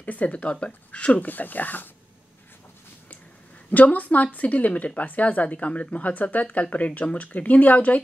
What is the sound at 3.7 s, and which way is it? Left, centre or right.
Speech, left.